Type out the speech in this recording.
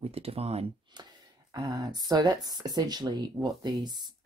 with the divine. So that's essentially what these